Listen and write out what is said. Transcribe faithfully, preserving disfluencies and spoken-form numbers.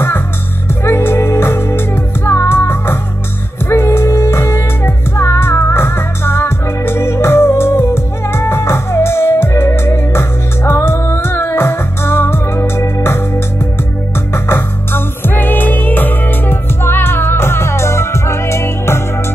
Free to fly, free to fly my wings. Oh, oh. I'm free to fly.